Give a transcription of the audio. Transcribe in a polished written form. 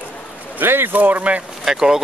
Le riforme! Eccolo.